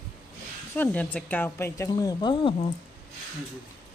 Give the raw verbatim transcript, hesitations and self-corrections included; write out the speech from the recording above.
ส่วนเดือนสกาวไปจักมือบ่ห